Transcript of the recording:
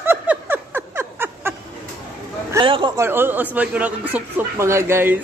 Kaya ko, usman ko na kong sup-sup, mga guys.